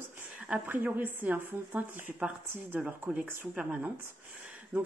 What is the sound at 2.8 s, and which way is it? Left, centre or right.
Speech, centre.